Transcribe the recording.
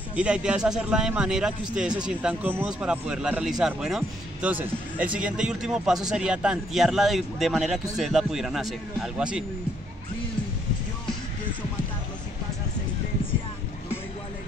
Y la idea es hacerla de manera que ustedes se sientan cómodos para poderla realizar. Bueno, entonces el siguiente y último paso sería tantearla de manera que ustedes la pudieran hacer, algo así.